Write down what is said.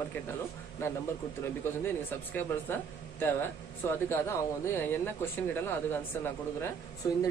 கேட்டாலும் நான் நம்பர் கொடுத்துருவேன். Because வந்து எனக்கு சப்ஸ்கிரைபர்ஸ் தான் தேவை. ஸோ அதுக்காக தான் அவங்க வந்து என்ன கொஸ்டின் கேட்டாலும் அதுக்கு ஆன்சர் நான் கொடுக்குறேன். ஸோ இந்த